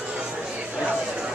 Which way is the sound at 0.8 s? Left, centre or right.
Right.